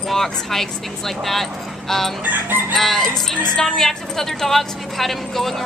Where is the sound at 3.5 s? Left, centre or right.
Centre.